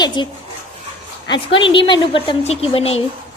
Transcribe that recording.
જીત, આજ કોની ડિમાન્ડ ઉપર તમે ચીકી બનાવી?